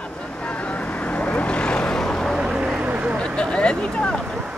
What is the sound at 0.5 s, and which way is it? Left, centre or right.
Vehicle, left.